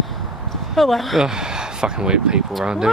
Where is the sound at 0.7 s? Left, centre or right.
Centre.